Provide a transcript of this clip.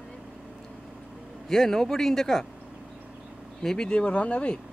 Yeah, nobody in the car. Maybe they were run away.